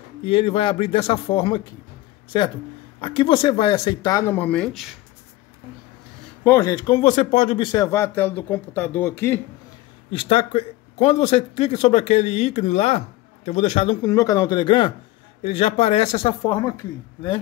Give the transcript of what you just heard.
E ele vai abrir dessa forma aqui, certo? Aqui você vai aceitar normalmente. Bom, gente, como você pode observar a tela do computador aqui, está quando você clica sobre aquele ícone lá, que eu vou deixar no meu canal Telegram, ele já aparece essa forma aqui, né?